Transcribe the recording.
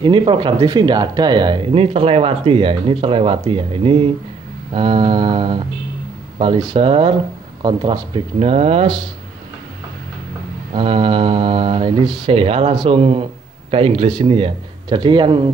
Ini program TV tidak ada ya, ini terlewati ya, ini terlewati ya. Ini equalizer, kontras brightness, ini CH langsung ke Inggris ini ya. Jadi yang